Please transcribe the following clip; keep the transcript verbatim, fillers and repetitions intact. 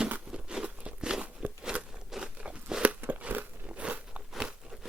(no speech)